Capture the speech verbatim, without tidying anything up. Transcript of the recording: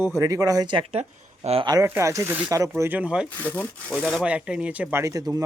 Ready করা হয়েছে একটা, আরও একটা আছে যদি কারো প্রয়োজন হয়। দেখুন ওই দাদাভাই একটাই নিয়েছে বাড়িতে দুমদাম।